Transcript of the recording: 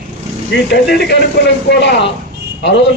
వీటన్నిటికి అనుకూలంగా కూడా ఆ రోజు.